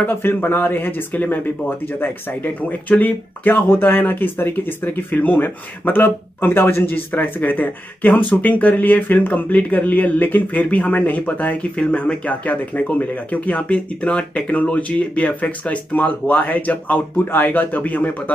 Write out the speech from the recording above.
का फिल्म बना रहे हैं, जिसके लिए मैं भी बहुत ही ज्यादा एक्साइटेड हूँ। एक्चुअली क्या होता है ना कि इस तरह की फिल्मों में, मतलब अमिताभ बच्चन जी इस तरह से कहते हैं कि हम शूटिंग कर लिए, फिल्म कंप्लीट कर लिए, लेकिन फिर भी हमें नहीं पता है कि फिल्म में हमें क्या क्या देखने को मिलेगा, क्योंकि यहाँ पे इतना टेक्नोलॉजी VFX का इस्तेमाल हुआ है, जब आउटपुट आएगा तभी हमें पता।